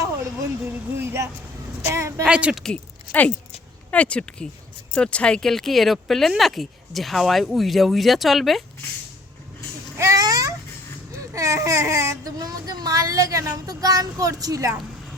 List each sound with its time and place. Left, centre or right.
0.6 s a sound: right
1.9 s a woman's voice: right
2.2 s speech: centre
2.7 s speech: centre
10.0 s a sound: right
11.2 s speech: right